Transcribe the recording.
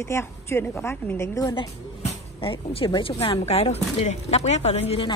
Theo chuyên để các bác thì mình đánh lươn đây. Đấy, cũng chỉ mấy chục ngàn một cái thôi. Đây này, lắp ghép vào đây như thế này.